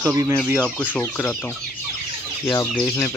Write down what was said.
कभी मैं अभी आपको शौक कराता हूँ, ये आप देख लें।